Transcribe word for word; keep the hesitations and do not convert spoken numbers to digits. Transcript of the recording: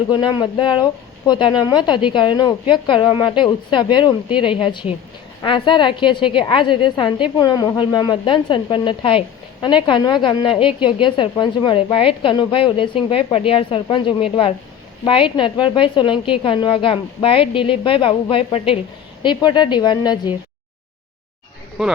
વર્ગોના મતદારો પોતાના મત અધિકારનો ઉપયોગ કરવા માટે ઉત્સાહભેર ઉમટી રહ્યા છે. આશા રાખીએ છીએ કે આ જ રીતે શાંતિપૂર્ણ માહોલમાં મતદાન સંપન્ન થાય અને ખાનવા ગામના એક યોગ્ય સરપંચ મળે. બાઇટ કનુભાઈ ઉદયસિંહભાઈ પડિયાર, સરપંચ ઉમેદવાર. બાઇટ નટવરભાઈ સોલંકી, ખાનવા ગામ. બાઇટ દિલીપભાઈ બાબુભાઈ પટેલ, રિપોર્ટર દિવાન નજીર. શું?